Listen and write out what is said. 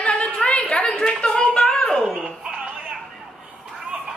Nothing to drink. I didn't drink the whole bottle.